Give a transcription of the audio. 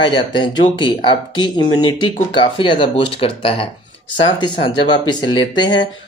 पाए जाते हैं, जो कि आपकी इम्यूनिटी को काफ़ी ज़्यादा बूस्ट करता है। साथ ही साथ जब आप इसे लेते हैं।